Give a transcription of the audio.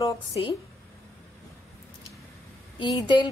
Ethyl.